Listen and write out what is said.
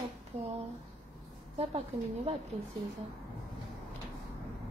Opa. Vai pra caminha, vai, princesa.